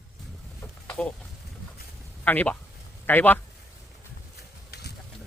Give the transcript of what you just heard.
โอ้ ทางนี้บ่ไกลบ่